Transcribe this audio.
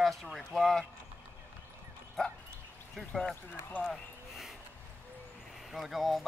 Fast to reply. Too fast to reply. Gonna go on.